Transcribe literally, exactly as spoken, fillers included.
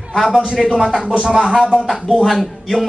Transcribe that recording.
Habang sila tumatakbo sa mahabang takbuhan, yung